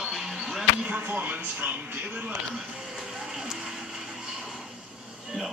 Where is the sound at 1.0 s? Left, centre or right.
Right.